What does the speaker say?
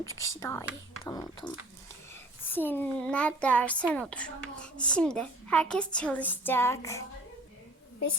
Üç kişi daha iyi. Tamam. Sen ne dersen odur. Şimdi herkes çalışacak. Ve